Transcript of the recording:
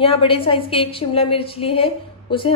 यहाँ बड़े साइज की एक शिमला मिर्च ली है, उसे।